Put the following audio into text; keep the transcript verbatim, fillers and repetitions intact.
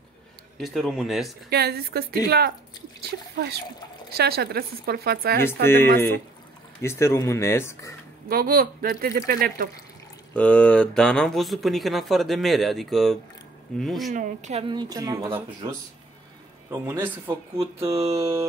Este românesc. Eu am zis că sticla... Ce faci? Și așa trebuie să spăl fața aia este, asta de masă. Este românesc. Gogu, dă-te de pe laptop. Uh, dar n-am văzut pe nicăieri în afară de mere, adică nu știu. Nu, chiar nici eu n-am văzut. Am dat pe jos. Românesc făcut uh,